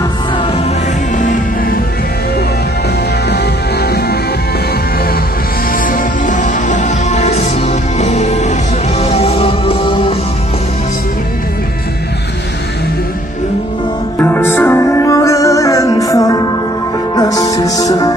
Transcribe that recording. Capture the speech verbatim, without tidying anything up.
向某个远方，那些伤。